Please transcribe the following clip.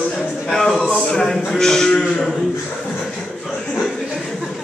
No, okay.